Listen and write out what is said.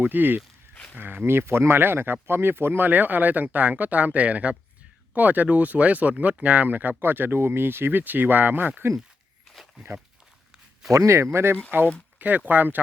ที่ มีฝนมาแล้วนะครับพอมีฝนมาแล้วอะไรต่างๆ ก็ตามแต่นะครับ ก็จะดูสวยสดงดงามนะครับ ก็จะดูมีชีวิตชีวามากขึ้น นะครับ ฝนเนี่ยไม่ได้เอาแค่ความ